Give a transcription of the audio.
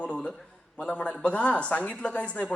बोलवलं, मला म्हणाले, बघा, सांगितलं काहीच नाही पण.